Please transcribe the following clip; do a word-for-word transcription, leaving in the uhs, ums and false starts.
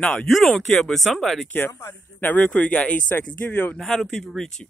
No, you don't care, but somebody care. Somebody do. Now, real quick, you got eight seconds. Give your, how do people reach you?